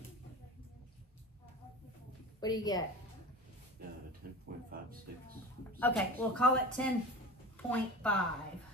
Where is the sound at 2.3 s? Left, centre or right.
Centre.